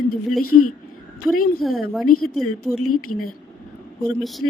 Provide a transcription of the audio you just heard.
விலகி துறைமுக வணிகத்தில் பொருளீட்டினர். ஒரு மிஷனரி.